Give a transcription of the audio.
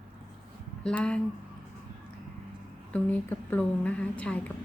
ล่าง ตรงนี้กระโปรงนะคะ ชายกระ